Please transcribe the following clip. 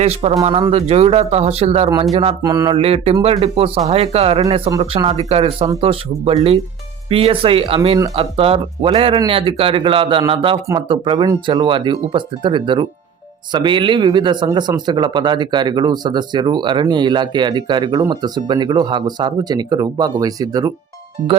Paramanand, Joida tahsildar Manjunath ಮುನ್ನೊಳ್ಳಿ, timber depot ಸಹಾಯಕ ಅರಣ್ಯ ಸಂರಕ್ಷಣಾಧಿಕಾರಿ ಸಂತೋಷ್ ಹುಬ್ಬಳ್ಳಿ, ಪಿಎಸ್ಐ ಅಮೀನ್ ಅತ್ತಾರ್, ವಲಯ ಅರಣ್ಯಾಧಿಕಾರಿಗಳಾದ ನದಾಫ್ ಮತ್ತು ಪ್ರವೀಣ್ ಚಲುವಾದಿ ಉಪಸ್ಥಿತರಿದ್ದರು. ಸಭೆಯಲ್ಲಿ ವಿವಿಧ ಸಂಘ ಸಂಸ್ಥೆಗಳ ಪದಾಧಿಕಾರಿಗಳು, ಸದಸ್ಯರು, ಅರಣ್ಯ ಇಲಾಖೆಯ ಅಧಿಕಾರಿಗಳು ಮತ್ತು ಸಿಬ್ಬಂದಿಗಳು ಹಾಗೂ ಸಾರ್ವಜನಿಕರು ಭಾಗವಹಿಸಿದ್ದರು.